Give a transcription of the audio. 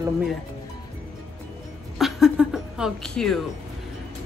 Miren. How cute.